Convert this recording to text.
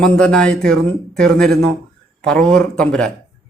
സാമന്തനായി തീർന്നിരുന്നു Paravur Thampuran.